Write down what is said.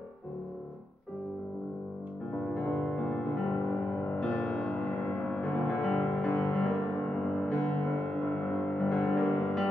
(no speech)